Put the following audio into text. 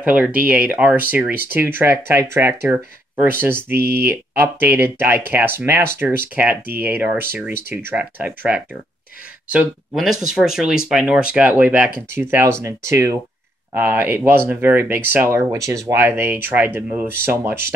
Caterpillar D8R Series 2 track type tractor versus the updated Diecast Masters Cat D8R Series 2 track type tractor. So when this was first released by Norscot way back in 2002, it wasn't a very big seller, which is why they tried to move so much